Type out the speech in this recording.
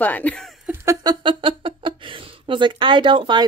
fun. I was like, I don't find